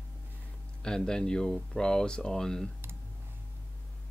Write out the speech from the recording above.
And then you browse on.